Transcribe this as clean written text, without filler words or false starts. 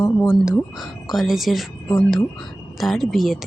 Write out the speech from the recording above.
বন্ধু, কলেজের বন্ধু, তার বিয়েতে।